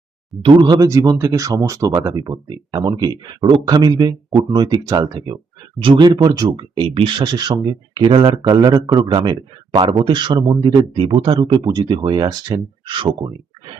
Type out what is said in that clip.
দূর হবে জীবন থেকে সমস্ত বাধা বিপত্তি, এমনকি রক্ষা মিলবে কূটনৈতিক চাল থেকেও। যুগের পর যুগ এই বিশ্বাসের সঙ্গে কেরালার কাল্লারাক্কর গ্রামের পার্বতেশ্বর মন্দিরের দেবতা রূপে পূজিত হয়ে আসছেন শকুনি।